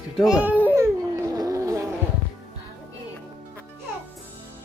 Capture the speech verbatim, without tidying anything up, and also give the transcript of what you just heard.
Coba.